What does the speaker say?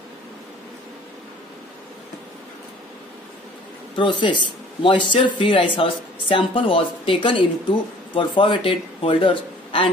Process. Moisture free rice husk sample was taken into perforated holders and